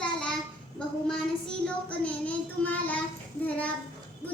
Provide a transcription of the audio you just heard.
बहुमानसी लोक नेने तुम्हाला धरा.